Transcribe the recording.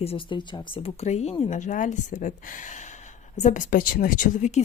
Зустрічався в Україні, на жаль, серед забезпечених чоловіків.